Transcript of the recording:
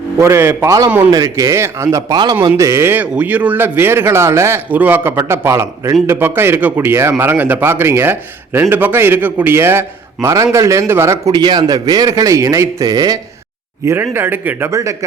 ஒரு பாலம் ஒன்று இருக்குது. அந்த பாலம் வந்து உயிருள்ள வேர்களால் உருவாக்கப்பட்ட பாலம். ரெண்டு பக்கம் இருக்கக்கூடிய மரங்கள், இந்த பார்க்குறீங்க, ரெண்டு பக்கம் இருக்கக்கூடிய மரங்கள்லேருந்து வரக்கூடிய அந்த வேர்களை இணைத்து இரண்டு அடுக்கு டபுள் டெக்கர்.